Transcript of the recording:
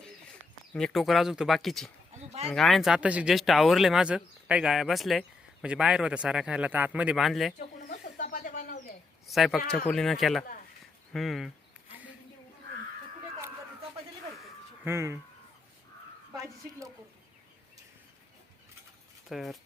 आणि एक टोकर अजून तर बाकीची. आणि गायांचं आताशी जस्ट आवरलंय माझं. काही गाया बसलंय, म्हणजे बाहेर होत्या सारा खायला, तर आतमध्ये बांधले. स्वयंपाक चकोलीनं केला. भाजी शिकलो. तर.